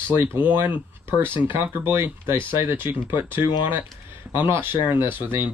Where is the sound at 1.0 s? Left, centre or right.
Right.